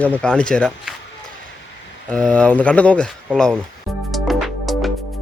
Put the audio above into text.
ഒന്ന് കാണിച്ചു തരാം. ഒന്ന് കണ്ടു നോക്ക്, കൊള്ളാവുന്നു.